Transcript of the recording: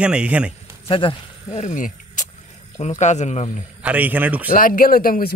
এখানে এখানে। সাইদার আর মেয়ে কোনো কাজের নাম নেই। আরে এইখানে ঢুকছে। লাইট গেল হইতাম।